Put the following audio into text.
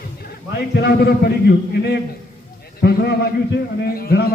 Bike ચલાવતો તો પડી ગયું, એને પગમાં વાગ્યું છે અને ગળામાં.